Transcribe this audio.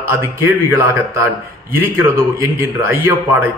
அது கேள்விகளாகத்தான் இருக்கிறதோ என்கின்ற ஐயப்பாடை.